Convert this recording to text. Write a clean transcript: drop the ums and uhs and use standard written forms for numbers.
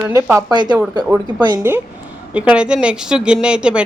చూడండి, పప్పు అయితే ఉడికిపోయింది. ఇక్కడైతే నెక్స్ట్ గిన్నె అయితే.